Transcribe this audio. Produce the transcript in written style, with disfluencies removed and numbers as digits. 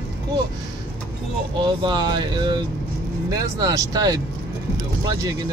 Ko ne zna šta je mlađe.